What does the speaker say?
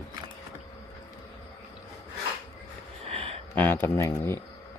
ตำแหน่งนี้